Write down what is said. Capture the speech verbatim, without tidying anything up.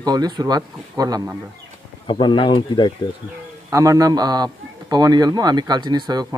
দীপাবলি শুরুয়াত করলাম আমরা। আপনার নাম, কি দায়িত্বে আছেন? আমার নাম পবন ইয়লমো, আমি কালচিনি সহযোগ।